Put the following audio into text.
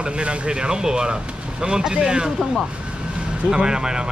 两个人客尔拢无啊啦，拢讲真的啊。煮汤无？啊，莫啦莫啦。